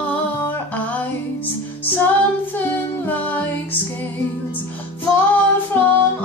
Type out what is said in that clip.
Our eyes, something like scales fall from.